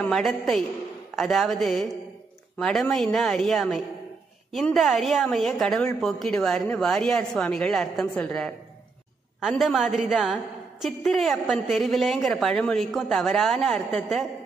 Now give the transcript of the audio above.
மடத்தை, அதாவது மடமைன்னா அறியாமை, இந்த அறியாமையை கடவுள் போக்கிடுவார்னு வாரியார் சுவாமிகள் அர்த்தம் சொல்றார். அந்த மாதிரி தான் சித்திரை அப்பன் தெருவிலேங்கிற பழமொழிக்கும் தவறான அர்த்தத்தை